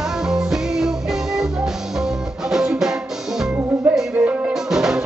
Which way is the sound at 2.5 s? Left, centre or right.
Centre.